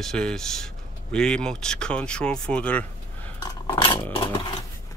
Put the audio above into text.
This is remote control for the